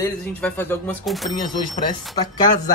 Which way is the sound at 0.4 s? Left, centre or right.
Centre.